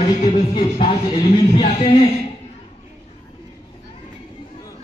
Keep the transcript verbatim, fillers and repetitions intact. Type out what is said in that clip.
Tables के पांच elements भी आते हैं।